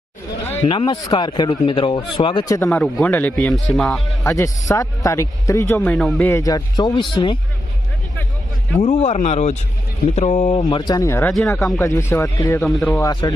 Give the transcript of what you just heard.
નમસ્કાર ખેડૂત મિત્રો, સ્વાગત છે તમારું ગોંડલ એપીએમસીમાં. આજે 7 તારીખ, ત્રીજો મહિનો 2024ને ગુરુવારના રોજ મિત્રો, મરચાની હરાજીના કામકાજ વિશે વાત કરીએ તો મિત્રો, આ સાઈડ.